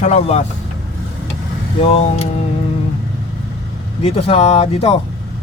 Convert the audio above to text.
Sa labas, yung dito sa dito.